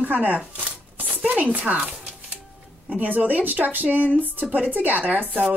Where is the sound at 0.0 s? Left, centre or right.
Right.